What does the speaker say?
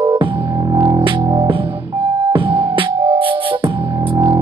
(no speech)